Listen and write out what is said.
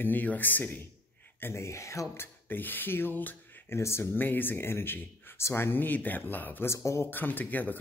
in New York City. And they helped, they healed, and it's amazing energy. So I need that love. Let's all come together.